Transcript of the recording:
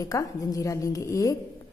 का जंजीरा लेंगे। 1।